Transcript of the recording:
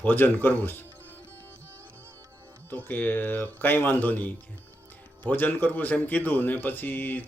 ભોજન કરવું છે. તો કે કાંઈ વાંધો નહીં, કે ભોજન કરવું છે એમ કીધું ને પછી.